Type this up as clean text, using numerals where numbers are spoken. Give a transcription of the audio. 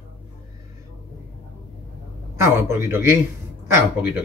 Vamos un poquito aquí. Ah, un poquito aquí.